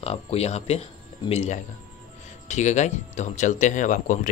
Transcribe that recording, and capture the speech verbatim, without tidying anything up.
आपको यहाँ पे मिल जाएगा। ठीक है गाइज, तो हम चलते हैं, अब आपको हम।